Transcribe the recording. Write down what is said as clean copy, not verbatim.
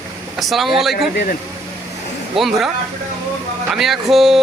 আসসালামু আলাইকুম বন্ধুরা, আমি এখন